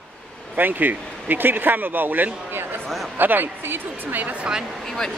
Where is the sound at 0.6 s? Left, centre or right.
Right.